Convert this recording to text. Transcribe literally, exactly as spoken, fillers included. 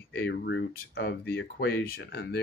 a root of the equation. And